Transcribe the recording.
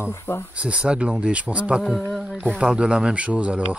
C'est ça, glander. Je pense pas qu'on parle de la même chose alors.